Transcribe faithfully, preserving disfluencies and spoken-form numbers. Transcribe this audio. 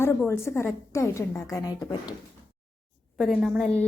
ആറ് ബോൾസ് കറക്റ്റായിട്ട് ഉണ്ടാക്കാനായിട്ട് പറ്റും. ഇപ്പോൾ നമ്മളെല്ലാം.